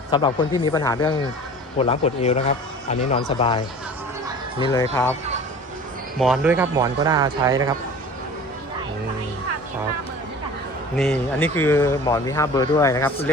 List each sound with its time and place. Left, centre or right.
0.1 s speech: centre
4.6 s speech: centre
6.1 s speech: centre
10.9 s speech: centre